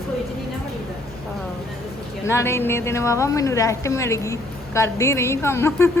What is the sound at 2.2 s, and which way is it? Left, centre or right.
A woman's voice, centre.